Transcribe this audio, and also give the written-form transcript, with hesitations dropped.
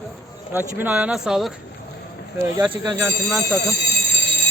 Rakibin ayağına sağlık. Gerçekten centilmen takım.